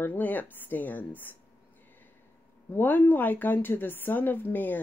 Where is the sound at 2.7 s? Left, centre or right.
Left.